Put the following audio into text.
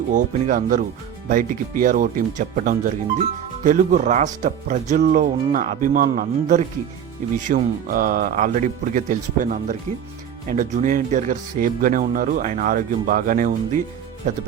ఓపెన్గా అందరూ బయటికి పిఆర్ఓ టీం చెప్పడం జరిగింది. తెలుగు రాష్ట్ర ప్రజల్లో ఉన్న అభిమానులందరికీ ఈ విషయం ఆల్రెడీ ఇప్పటికే తెలిసిపోయింది అందరికీ. అండ్ జూనియర్ ఎన్టీఆర్ గారు సేఫ్గానే ఉన్నారు, ఆయన ఆరోగ్యం బాగానే ఉంది. పెద్ద